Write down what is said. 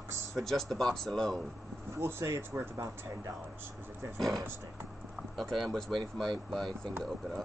For just the box alone. We'll say it's worth about $10, because that's realistic. Okay, I'm just waiting for my thing to open up.